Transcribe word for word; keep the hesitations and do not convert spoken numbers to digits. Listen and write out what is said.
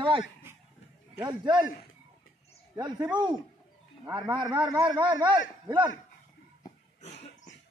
चल चल चल शिबू, मार मार मार मार मार मार मिलन।